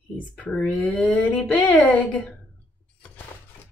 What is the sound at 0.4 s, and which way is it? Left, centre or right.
A woman's voice, centre.